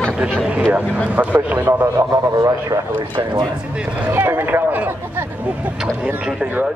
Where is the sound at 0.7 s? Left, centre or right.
Right.